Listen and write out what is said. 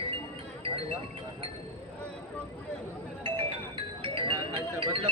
अरे वा.